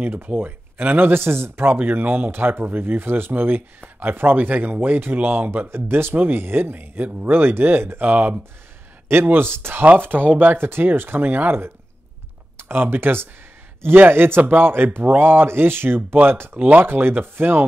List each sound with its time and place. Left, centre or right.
0.0 s speech: right
8.0 s speech: right
9.1 s speech: right